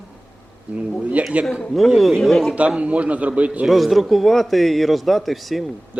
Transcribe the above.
Ну, як Ну, мінімум, там можна зробити. Роздрукувати і роздати всім.